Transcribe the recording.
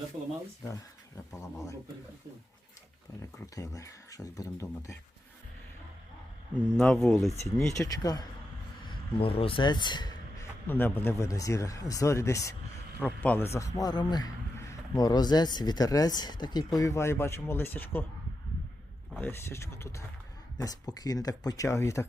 Вже поламались? Да, вже поламали. Бо перекрутили. Перекрутили. Щось будемо думати. На вулиці нічечка, морозець. Ну, небо не видно, зорі десь пропали за хмарами. Морозець, вітерець такий повіває, бачимо листячко. Листячко тут неспокійне, так потягує, так.